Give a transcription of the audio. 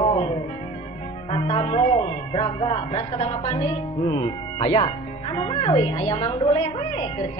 Katamlong, Braga, beras kadang apa nih? Aya. Anu mawi aya Mang Duleh we keur.